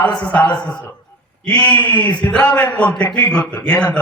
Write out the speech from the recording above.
RSS RSS. ಈ ಸಿದ್ದರಾಮಯ್ಯ ಒಂದು technique ಗೊತ್ತು, ಏನಂತ.